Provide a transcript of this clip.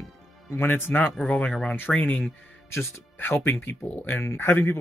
When it's not revolving around training, just helping people and having people